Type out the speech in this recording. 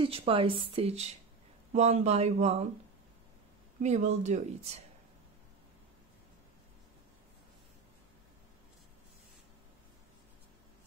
Stitch by stitch, one by one, we will do it.